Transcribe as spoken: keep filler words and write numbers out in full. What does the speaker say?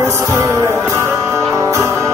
Stealing.